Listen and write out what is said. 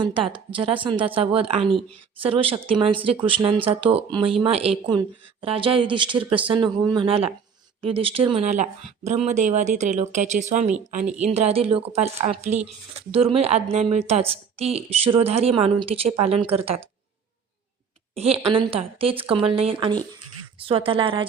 म्हणतात, जरासंधाचा वध आणि सर्वशक्तिमान श्रीकृष्णांचा तो महिमा ऐकून राजा युधिष्ठिर प्रसन्न होऊन म्हणाला. युधिष्ठिर म्हणाला, ब्रह्मदेवादी त्रैलोक्याचे स्वामी आणि इंद्रादी लोकपाल आपली दुर्मिळ आज्ञा मिळताच ती शिरोधार्य मानून तिचे पालन करतात. हे अनंता, तेच कमलनयन आणि स्वतःला राजा.